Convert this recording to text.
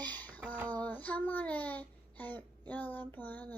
3월에 달력을 보여드릴게요.